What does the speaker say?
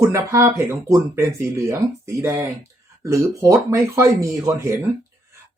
คุณภาพเพจของคุณเป็นสีเหลือง สีแดง หรือโพสต์ไม่ค่อยมีคนเห็น